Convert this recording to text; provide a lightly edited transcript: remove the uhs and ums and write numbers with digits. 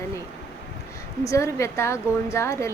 जर व्यथा गोंजारली.